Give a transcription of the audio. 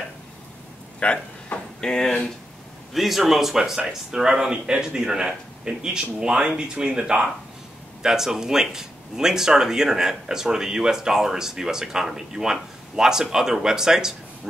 Okay? And these are most websites. They're out on the edge of the internet, and each line between the dot, that's a link. Links are to the internet as sort of the US dollar is to the US economy. You want lots of other websites.